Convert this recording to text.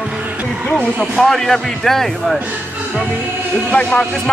We do. It's a party every day. Like, feel me? This is like my